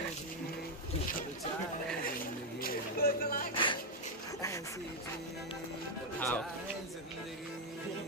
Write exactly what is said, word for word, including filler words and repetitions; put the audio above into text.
हाँ।